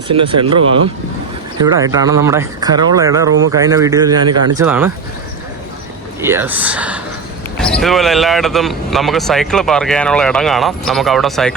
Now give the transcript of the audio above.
ബസ്സിന്റെ സെൻറ്റർ ഭാഗം ഇവിടെ ആയിട്ടാണ് നമ്മുടെ കരോളയുടെ റൂം. കഴിഞ്ഞ വീഡിയോയിൽ ഞാൻ കാണിച്ചതാണ്. യെസ്, ഇതുപോലെ എല്ലായിടത്തും നമുക്ക് സൈക്കിൾ പാർക്ക് ചെയ്യാനുള്ള ഇടം കാണാം. നമുക്ക് അവിടെ സൈക്കിൾ